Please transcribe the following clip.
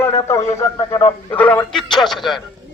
নেতা হয়ে যাক না কেন, এগুলো আমার কিচ্ছু আসে যায় না।